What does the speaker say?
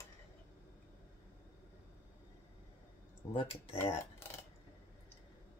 Look at that.